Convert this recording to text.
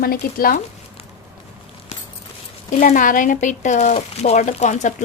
మనకి ఇట్లా ఇలా నారాయణపేట్ బార్డర్ కాన్సెప్ట్లో.